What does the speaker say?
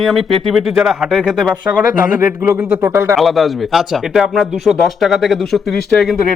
আমি পেটি পেটি যারা হাটের ক্ষেত্রে ব্যবসা করে তাদের রেটগুলো কিন্তু টোটালটা আলাদা আসবে। আচ্ছা। এটা আপনার 210 টাকা থেকে 230 টাকা কিন্তু রেট।